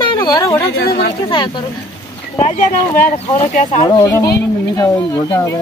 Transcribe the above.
घर होटल के।